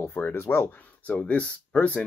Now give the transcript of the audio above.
For it as well. So this person